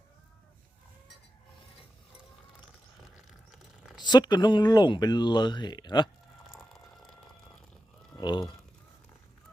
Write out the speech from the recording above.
ซดกันโล่งๆ ไปเลยฮะ โอ้